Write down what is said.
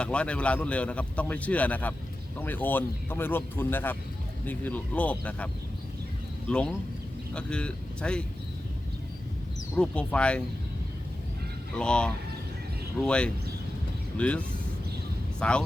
ลักร้อยในเวลารวดเร็วนะครับ ต้องไม่เชื่อนะครับ ต้องไม่โอน ต้องไม่ร่วมทุนนะครับ นี่คือโลภนะครับ หลงก็คือใช้ รูปโปรไฟล์ รอ รวย หรือ สาว